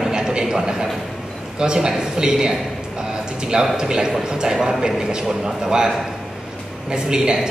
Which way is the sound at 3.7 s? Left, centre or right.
Centre.